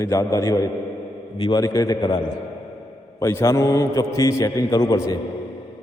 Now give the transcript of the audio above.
જવાબદારી હોય, દિવાળી કઈ રીતે કરાવી? પૈસાનું ચોકથી સેટિંગ કરવું પડશે.